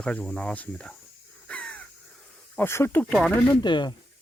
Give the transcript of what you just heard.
가지고 나왔습니다. 아, 설득도 안 했는데.